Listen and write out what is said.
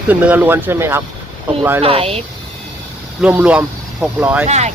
คือเนื้อล้วนใช่ไหมครับ600โล ขาย รวมๆ600 ใช่